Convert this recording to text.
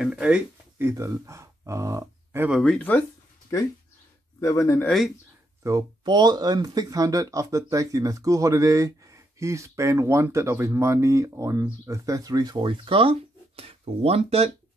And 8 is the have a read first. Okay, 7 and 8. So Paul earned 600 after tax in a school holiday. He spent 1/3 of his money on accessories for his car. So 1/3.